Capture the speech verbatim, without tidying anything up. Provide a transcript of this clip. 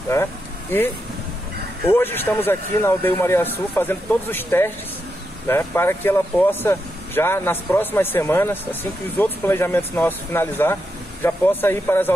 Né? E hoje estamos aqui na aldeia Umariaçu fazendo todos os testes, né, para que ela possa, já nas próximas semanas, assim que os outros planejamentos nossos finalizar, já possa ir para as